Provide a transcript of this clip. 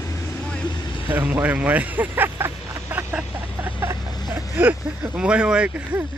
Moi, moi. Moi, moi.